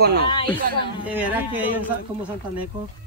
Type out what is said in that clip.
De veras que ellos como santanecos.